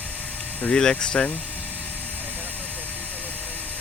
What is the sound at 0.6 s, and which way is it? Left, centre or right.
Speech, centre.